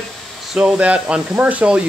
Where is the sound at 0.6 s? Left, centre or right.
Right.